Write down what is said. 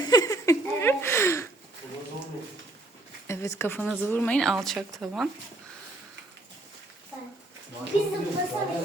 Evet, kafanızı vurmayın, alçak tavan. Biz zıplasak.